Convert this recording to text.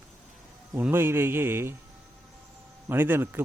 உண்மையிலேயே மனிதனுக்கு.